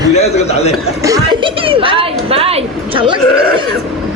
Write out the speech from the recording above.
Bye bye. ঝাল লাগছে।